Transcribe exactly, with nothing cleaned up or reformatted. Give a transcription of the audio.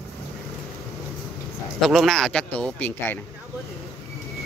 ตกลงนางเอาจักโตปิ้งไก่นะ